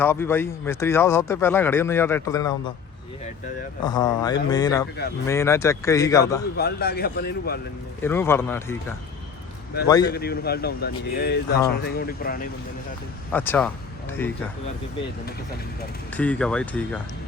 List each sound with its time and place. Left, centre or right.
0.0 s speech: centre
3.8 s speech: centre
6.6 s a man's voice: left
8.0 s speech: centre
9.8 s speech: centre
10.1 s a man's voice: left
13.3 s speech: centre
16.1 s speech: centre